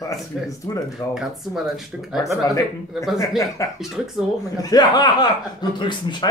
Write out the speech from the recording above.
Was, wie bist du denn drauf? Kannst du mal dein Stück Magst du mal lecken? Nee, ich drück so hoch, dann kannst du. Ja, du drückst einen Scheiß.